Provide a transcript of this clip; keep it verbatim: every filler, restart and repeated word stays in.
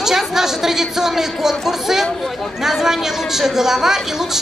Сейчас наши традиционные конкурсы. Название «Лучшая голова» и «Лучшая